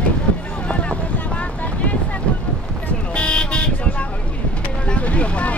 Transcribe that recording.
Eso no.